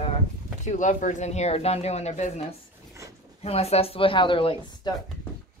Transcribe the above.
Two lovebirds in here are done doing their business. Unless that's how they're like stuck.